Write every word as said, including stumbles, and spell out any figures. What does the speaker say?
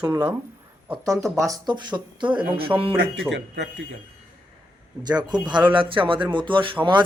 শুনলাম, অত্যন্ত বাস্তব, সত্য এবং সমৃদ্ধ। Practical practical. যা খুব ভালো লাগছে আমাদের মতুয়া সমাজ।